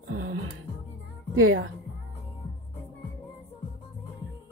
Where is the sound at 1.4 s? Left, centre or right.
Right.